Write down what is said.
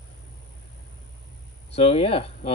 So yeah,